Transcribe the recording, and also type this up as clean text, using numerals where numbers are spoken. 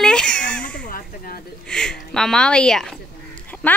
మా మావయ్య.